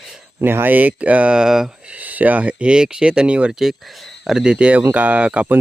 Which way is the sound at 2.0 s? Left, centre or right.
Right.